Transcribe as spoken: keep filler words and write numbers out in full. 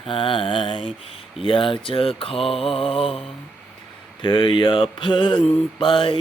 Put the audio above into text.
อยากจะขอ เธออย่าเพิ่งไป